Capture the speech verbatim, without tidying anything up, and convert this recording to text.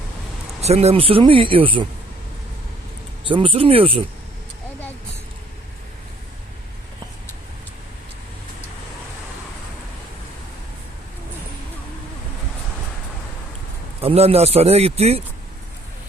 Sen de mısır mı yiyorsun? Sen mısır mı yiyorsun? Evet. Anneanne hastaneye gitti.